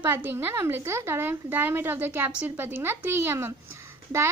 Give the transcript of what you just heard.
பார்த்தீங்கன்னா நம்மளுக்கு diameter of the capsule பார்த்தீங்கன்னா 3 mm.